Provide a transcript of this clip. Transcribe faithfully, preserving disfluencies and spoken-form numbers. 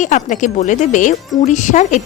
আপনাকে বলে দেবে উড়িষ্যার।